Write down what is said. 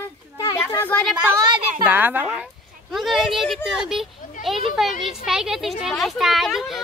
Tá, então agora pode Dá, vai lá. Bom, galerinha do YouTube, esse foi o vídeo. Espero que vocês tenham gostado.